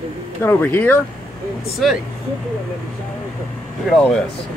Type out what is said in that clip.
Then over here, let's see. Look at all this.